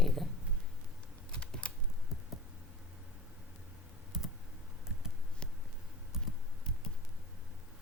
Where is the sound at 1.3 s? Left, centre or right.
Centre.